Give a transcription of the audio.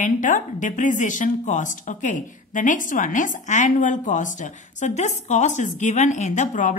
Enter depreciation cost. Okay. The next one is annual cost. So this cost is given in the problem.